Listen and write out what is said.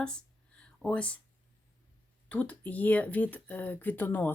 Ось тут є від квітонос.